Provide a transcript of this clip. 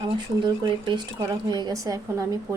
আমার সুন্দর করে পেস্ট করা হয়ে গেছে। এখন আমি